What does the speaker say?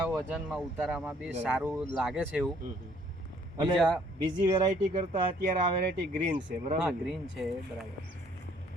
વજનમાં ઉતારામાં બી સારું લાગે છે એવું. અને બીજી વેરાયટી કરતા અત્યારે આ વેરાયટી ગ્રીન છે, બરાબર? હા, ગ્રીન છે, બરાબર.